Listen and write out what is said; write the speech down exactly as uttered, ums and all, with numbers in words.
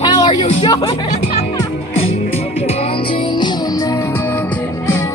Hell are you doing?